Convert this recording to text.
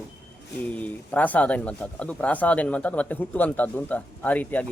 ಈ ಪ್ರಾಸಾದ ಎನ್ನುವಂಥದ್ದು. ಅದು ಪ್ರಾಸಾದ ಎನ್ನುವಂಥದ್ದು ಮತ್ತೆ ಹುಟ್ಟುವಂಥದ್ದು ಅಂತ ಆ ರೀತಿಯಾಗಿ.